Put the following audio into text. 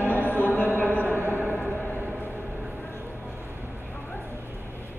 1%.